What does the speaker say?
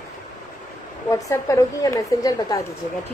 WhatsApp करोगी या messenger बता दीजिएगा, ठीक।